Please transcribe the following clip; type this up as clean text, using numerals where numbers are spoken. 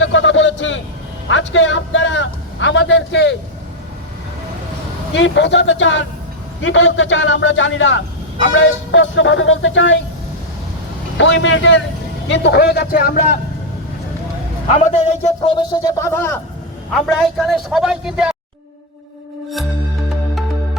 কথা বলেছি। আজকে আপনারা আমাদেরকে কি বোঝাতে চান, কি বলতে চান আমরা জানি না। আমরা স্পষ্টভাবে বলতে চাই, 2 মিনিটের কিন্তু হয়ে গেছে। আমরা আমাদের এই যে প্রবেশে যে বাধা, আমরা এখানে সবাই কিন্তু।